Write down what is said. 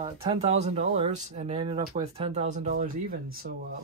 $10,000 and ended up with $10,000 even. So